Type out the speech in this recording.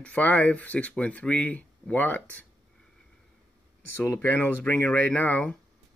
6.3 watt. Solar panel is bringing right now.